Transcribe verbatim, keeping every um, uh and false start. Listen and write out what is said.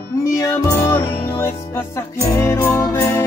Mi amor no es pasajero.